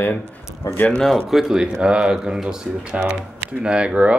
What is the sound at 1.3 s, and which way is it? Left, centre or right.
Speech, centre.